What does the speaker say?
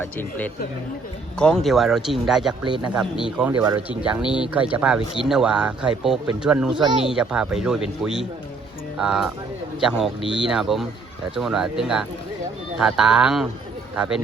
ชิงเปรต ของที่ว่าเราชิงได้จากเปรตนะครับนี่ของที่ว่าเราชิงจากนี้ใครจะพาไปกินนะว่าใครโปกเป็นส่วนนู้นส่วนนี้จะพาไปโรยเป็นปุ๋ย จะหอกดีนะครับผมแต่สมมติว่าถึงกับ ถ้าตังถ้าเป็น